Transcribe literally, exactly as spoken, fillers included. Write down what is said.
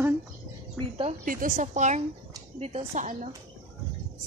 Dito, dito sa farm. Dito sa ano.